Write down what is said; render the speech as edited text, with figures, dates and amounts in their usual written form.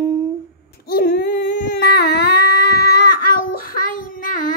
Inna auhayna.